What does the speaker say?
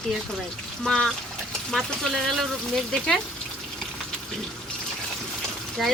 সবাই, মা তো চলে গেল মেঘ দেখে। যাই।